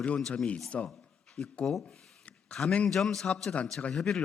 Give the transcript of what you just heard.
어려운 점이 있고 가맹점 사업자 단체가 협의를